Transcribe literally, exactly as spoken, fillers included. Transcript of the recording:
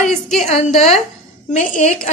इसके अंदर मैं एक।